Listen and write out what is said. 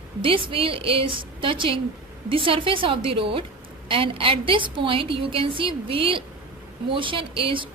This wheel is touching the surface of the road, and at this point you can see wheel motion is